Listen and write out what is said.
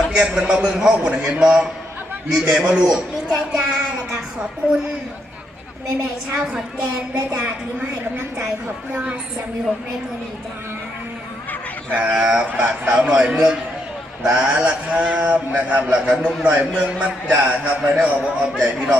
แก่นเพิ่นมาเบิ่งเฮาพุ่นน่ะเห็นบ่ ดีใจบ่ลูก ดีใจจ้าแล้วก็ขอบคุณ แม่ๆชาวขอนแก่นด้วยจ้าที่มาให้กำลังใจขอบคุณเสียงวิหกในมือนี้จ้า ครับปากสาวหน่อยเมือง สารคามนะครับ แล้วก็นุ่มหน่อยเมืองมัดจาครับไปได้ออกออมใจพี่น้อง